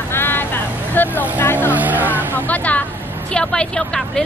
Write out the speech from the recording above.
มารถแบบขึ้นลงได้ตลอดเวลาเขาก็จะเที่ยวไปเที่ยวกลับเ